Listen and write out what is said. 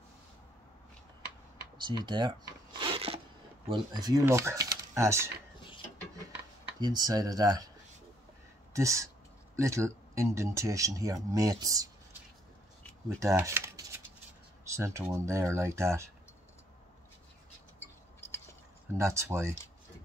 See it there? Well, if you look at the inside of that, this little indentation here mates with that center one there like that, and that's why.